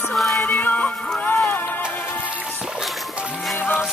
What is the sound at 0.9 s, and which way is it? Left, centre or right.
Music, centre.